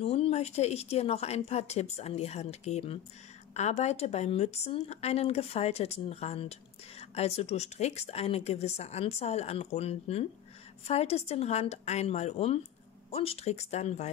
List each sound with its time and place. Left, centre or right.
0.0 s a woman's voice: left